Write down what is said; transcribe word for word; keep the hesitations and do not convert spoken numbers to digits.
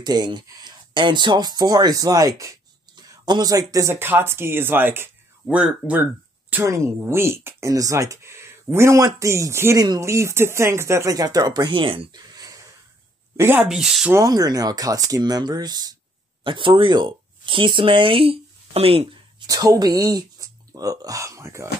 Thing. And so far, it's like, almost like this Akatsuki is like, we're, we're turning weak. And it's like, we don't want the Hidden Leaf to think that they got their upper hand. We gotta be stronger now, Akatsuki members. Like, for real. Kisame, I mean, Tobi. Oh my god.